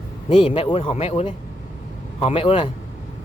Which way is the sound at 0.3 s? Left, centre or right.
Left.